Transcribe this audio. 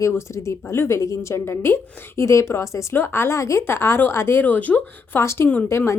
ఉసిరి దీపాలు వెలిగించండి ఇదే ప్రాసెస్లో. అలాగే అదే రోజు ఫాస్టింగ్ ఉంటే.